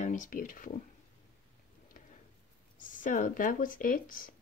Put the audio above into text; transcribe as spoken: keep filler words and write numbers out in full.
Is beautiful. So that was it.